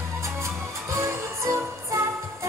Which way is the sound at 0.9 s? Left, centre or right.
Right.